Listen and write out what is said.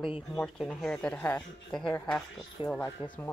Leave moisture in the hair that the hair has to feel like it's moist.